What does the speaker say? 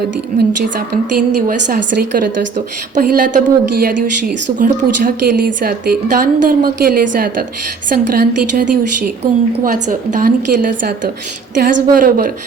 म्हणजेच आपण 3 दिवस साजरी करत असतो. पहिला तर भोगी या दिवशी सुघड पूजा केली जाते, दानधर्म केले जातात. संक्रांतीच्या दिवशी कुंकवाचं दान केलं जातं. त्याचबरोबर.